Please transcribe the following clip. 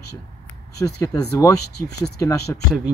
Wszystkie te złości, wszystkie nasze przewinienia.